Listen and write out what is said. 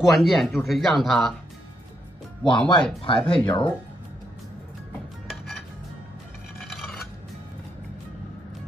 关键就是让它往外排排油。